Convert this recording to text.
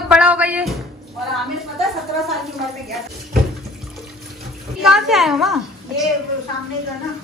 बड़ा होगा ये। और आमिर पता है 17 साल की उम्र में गया। कहाँ से आए हो माँ? ये सामने का ना।